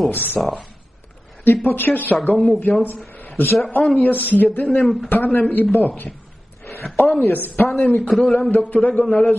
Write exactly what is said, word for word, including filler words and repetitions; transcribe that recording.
Jezusa. I pociesza go, mówiąc, że On jest jedynym Panem i Bogiem. On jest Panem i Królem, do którego należy.